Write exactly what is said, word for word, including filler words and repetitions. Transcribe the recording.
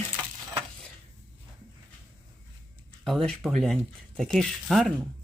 Але ж погляньте, таке ж гарно.